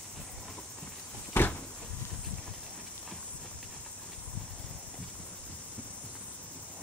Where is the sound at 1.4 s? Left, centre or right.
Left.